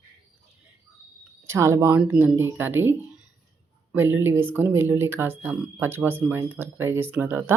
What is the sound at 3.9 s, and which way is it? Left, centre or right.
Speech, centre.